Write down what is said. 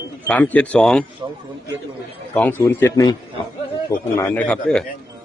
372 2071 2071 เอาโชคขึ้นมานะครับเด้อ